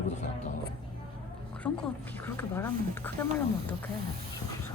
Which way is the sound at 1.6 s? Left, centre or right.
Centre.